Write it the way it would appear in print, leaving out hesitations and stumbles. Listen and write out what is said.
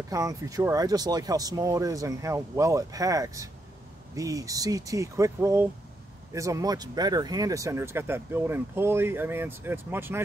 Kong Futura. I just like how small it is and how well it packs. The CT Quickroll is a much better hand extender. It's got that built-in pulley. I mean, it's much nicer.